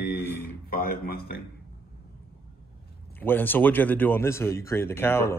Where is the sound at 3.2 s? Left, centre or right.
Centre.